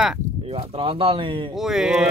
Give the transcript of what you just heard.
Iwak trontol nih. Wih.